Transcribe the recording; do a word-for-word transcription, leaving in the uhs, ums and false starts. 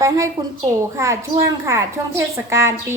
ไปให้คุณปู่ค่ะ ช่วงค่ะ ช่วงเทศกาลปี